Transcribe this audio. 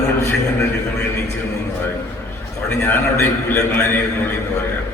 കണ്ടിട്ട് നിങ്ങൾ എണീച്ചിരുന്നു എന്ന് പറയും. അവിടെ ഞാനവിടെ ഇരിക്കില്ല, നിങ്ങളെ ഇരുന്നോളി എന്ന് പറയാം.